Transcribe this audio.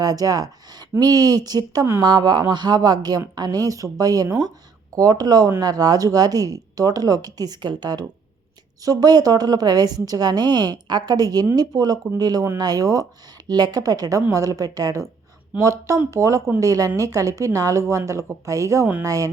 మహారాజా, మీ చిత్తం మా మహాభాగ్యం అని సుబ్బయ్యను కోటలో ఉన్న రాజుగారి తోటలోకి తీసుకెళ్తారు. సుబ్బయ్య తోటలో ప్రవేశించగానే అక్కడ ఎన్ని పూల కుండీలు ఉన్నాయో లెక్క పెట్టడం మొదలుపెట్టాడు. మొత్తం పూల కుండీలన్నీ కలిపి 400కు పైగా ఉన్నాయని.